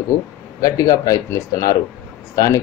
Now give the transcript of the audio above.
గట్టిగా ప్రయత్నిస్తున్నారు. స్థానిక.